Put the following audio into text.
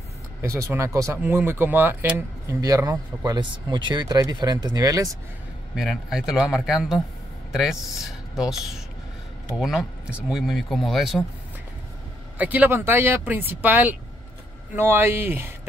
Eso es una cosa muy muy cómoda en invierno, lo cual es muy chido y trae diferentes niveles. Miren, ahí te lo va marcando. 3, 2, 1. Es muy muy, muy cómodo eso. Aquí la pantalla principal, no hay